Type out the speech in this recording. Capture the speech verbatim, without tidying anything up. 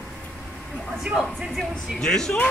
でも味は全然美味しい。でしょ。